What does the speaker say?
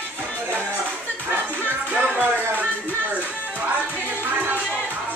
Somebody gotta be first. Well, I think in my household,